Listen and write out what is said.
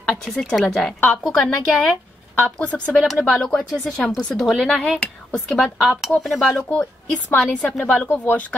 अच्छे से चला जाए। आपको करना क्या है, आपको सबसे पहले अपने बालों को अच्छे से शैम्पू से धो लेना है। उसके बाद आपको अपने बालों को इस पानी से अपने बालों को वॉश।